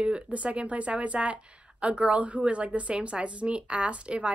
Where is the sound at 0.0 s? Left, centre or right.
Right.